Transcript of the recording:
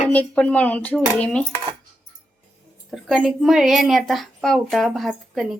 कणिक पण मळून ठेवली मी. तर कणिक मळली आणि आता पावटा भात कणिक.